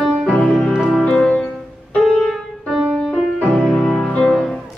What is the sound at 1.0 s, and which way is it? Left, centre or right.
Music, centre.